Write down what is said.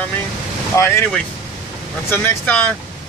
I mean? All right, anyways, until next time.